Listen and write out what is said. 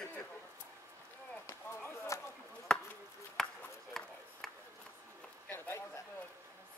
I was so fucking close to beating it too. What kind of bike is that?